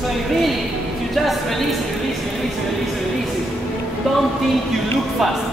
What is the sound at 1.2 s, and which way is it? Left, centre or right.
Speech, centre.